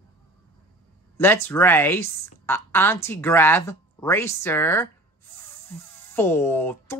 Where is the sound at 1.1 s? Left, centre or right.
Centre.